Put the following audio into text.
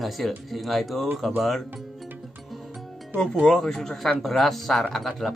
Hasil. Singa itu gambar sebuah kesuksesan besar angka.